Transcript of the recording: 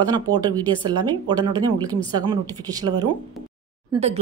அப்போ நான் போடுற வீடியோஸ் எல்லாமே உடனுடனே உங்களுக்கு மிஸ் ஆகாமல் நோட்டிஃபிகேஷனில் வரும். இந்த.